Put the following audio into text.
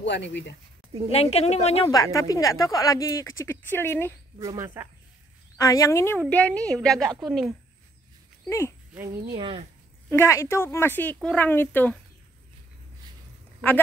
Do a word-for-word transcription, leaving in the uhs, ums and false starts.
Buah nih Wida. Lengkeng nih mau nyoba, tapi nggak tahu kok lagi kecil-kecil ini. Belum masak. Ah, yang ini udah nih, udah agak kuning. Nih. Yang ini ya. Nggak, itu masih kurang itu. Agak.